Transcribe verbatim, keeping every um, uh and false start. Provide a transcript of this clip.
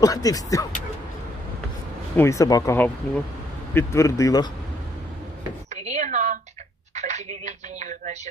От і все. Ой, собака гавкнула. Підтвердила. Сирена по телевидению, значит.